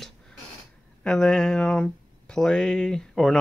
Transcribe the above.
And then play, or no,